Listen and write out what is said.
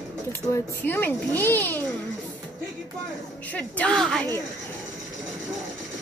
Guess what? Human beings should die.